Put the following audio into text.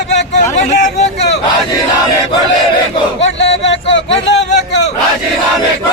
ಕೊಡ್ಲೇಬೇಕು, ಕೊಡ್ಲೇಬೇಕು, ಕೊಡ್ಲೇಬೇಕು.